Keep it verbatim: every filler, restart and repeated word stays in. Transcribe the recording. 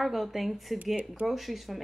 Cargo thing to get groceries from.